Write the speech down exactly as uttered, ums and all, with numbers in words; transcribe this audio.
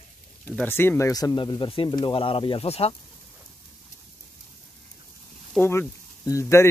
البرسيم ما يسمى بالبرسيم باللغة العربية الفصحى، وبالدارجة.